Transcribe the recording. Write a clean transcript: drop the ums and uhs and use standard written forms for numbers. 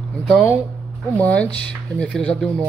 Então, o Mante, que a minha filha já deu o nome.